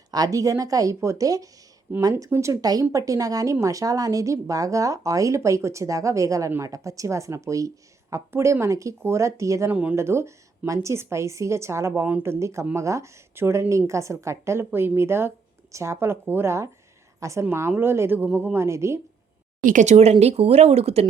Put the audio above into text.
అది గనక అయిపోతే కొంచెం టైం పట్టినా కానీ మసాలా అనేది బాగా ఆయిల్ పైకి వచ్చేదాకా వేగాలన్నమాట, పచ్చివాసన పోయి. అప్పుడే మనకి కూర తీయదనం ఉండదు, మంచి స్పైసీగా చాలా బాగుంటుంది, కమ్మగా. చూడండి, ఇంకా అసలు కట్టెల పొయ్యి మీద చేపల కూర అసలు మామూలు లేదు, గుమగుమ అనేది. ఇక చూడండి, కూర ఉడుకుతున్న.